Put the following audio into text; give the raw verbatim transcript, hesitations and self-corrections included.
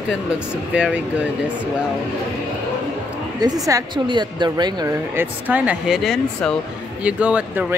Chicken looks very good as well. This is actually at the Ringer. It's kind of hidden, so you go at the